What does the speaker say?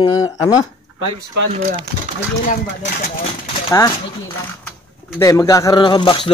Ano? 5 span kuya. May kilang ba doon sa loob? Ha? May kilang. Hindi, magkakaroon ako box.